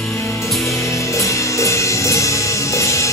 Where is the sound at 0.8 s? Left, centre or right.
Left.